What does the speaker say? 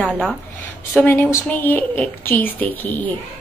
डाला। सो मैंने उसमें ये एक चीज़ देखी, ये।